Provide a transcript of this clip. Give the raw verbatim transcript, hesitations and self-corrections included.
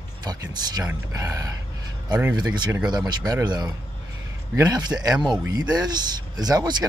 Fucking stunned. I don't even think it's gonna go that much better though. We're gonna have to M O E this? Is that what's gonna